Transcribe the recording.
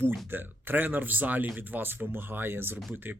Будь-де. Тренер в залі від вас вимагає зробити.